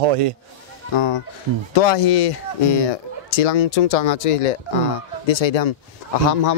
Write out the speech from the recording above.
Ho hi. Tua hi, chilang chungchang a chu hile, di sei dam, aham ham.